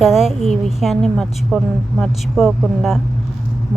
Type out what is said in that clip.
కదా. ఈ విషయాన్ని మర్చిపోకుండా.